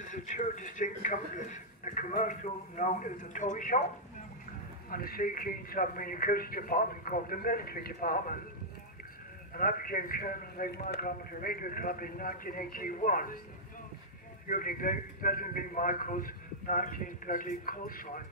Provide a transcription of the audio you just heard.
The two distinct companies, the commercial known as the Toy Shop and the Sea King Submarine Acoustic Department called the Military Department. And I became chairman of the Lake Michael Amateur Radio Club in 1981, using Desmond B. Michael's 1930 call sign.